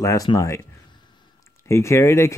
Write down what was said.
Last night. He carried a